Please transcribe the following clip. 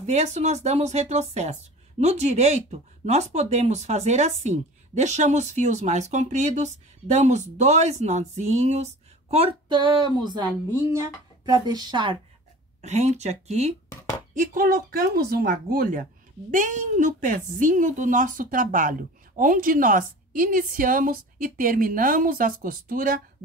Avesso, nós damos retrocesso. No direito, nós podemos fazer assim. Deixamos fios mais compridos, damos dois nozinhos, cortamos a linha para deixar rente aqui e colocamos uma agulha bem no pezinho do nosso trabalho, onde nós iniciamos e terminamos as costuras.